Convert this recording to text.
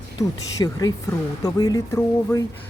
Тут ще грейпфрутовий літровий.